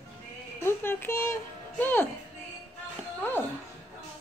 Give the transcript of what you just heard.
Look, now, Ken. Look. Oh.